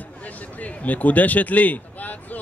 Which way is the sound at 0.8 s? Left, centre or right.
Left.